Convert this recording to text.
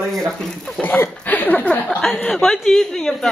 What do you think about?